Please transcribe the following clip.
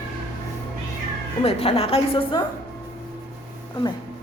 어머, 다 나가 있었어? 어머.